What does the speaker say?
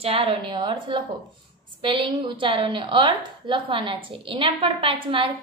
ઉચ્ચાર અને અર્થ લખો. સ્પેલિંગ, ઉચ્ચાર અને અર્થ લખવાના છે. એના પણ 5 માર્ક.